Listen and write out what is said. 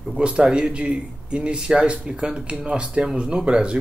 Eu gostaria de iniciar explicando que nós temos no Brasil